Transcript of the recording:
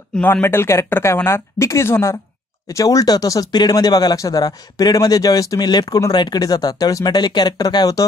Non metal character काय होणार? Decrease होणार. याच्या उलट तसंच पिरियडमध्ये बघा, लक्षात धरा, पिरियडमध्ये ज्यावेळेस तुम्ही लेफ्टकडून राईटकडे जाता, त्यावेळेस मेटॅलिक कॅरेक्टर काय होतं?